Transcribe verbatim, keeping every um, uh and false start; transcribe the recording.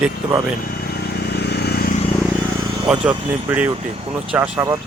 দেখতে পাবেন অযত্নে বেড়ে ওঠে, কোনো চাষাবাদ।